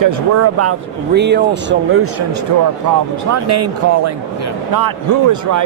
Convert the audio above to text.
Because we're about real solutions to our problems, not name calling, not who is right.